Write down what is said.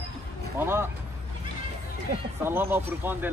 Bana sallama Furkan.